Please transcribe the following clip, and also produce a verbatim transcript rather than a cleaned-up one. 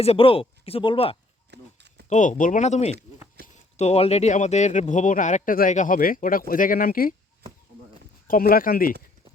এই যে ব্রো, কিছু বলবা? ও বলবো না তুমি? তো অলরেডি আমাদের ভবন আরেকটা জায়গা হবে, ওটা ওই জায়গার নাম কি? কমলাকান্দি।